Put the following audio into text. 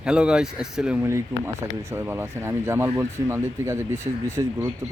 Hello guys, আসসালামু আলাইকুম। আশা করি সবাই ভালো আছেন। আমি জামাল বলছি মালদ্বীপ থেকে। আজ বিশেষ বিশেষ গুরুত্বপূর্ণ।